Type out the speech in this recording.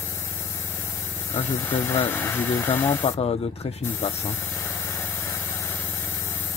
Là, je vais vraiment par de très fines passes. Hein.